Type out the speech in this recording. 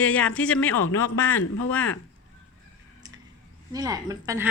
ยายามที่จะไม่ออกนอกบ้าน เพราะว่า นี่แหละมันปัญหา